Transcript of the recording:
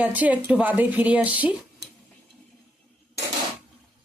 যাচ্ছি, একটু বাদেই ফিরে আসছি।